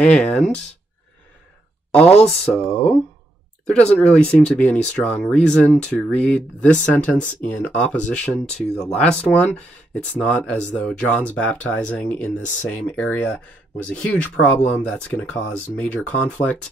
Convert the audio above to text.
And also, there doesn't really seem to be any strong reason to read this sentence in opposition to the last one. It's not as though John's baptizing in this same area was a huge problem that's going to cause major conflict.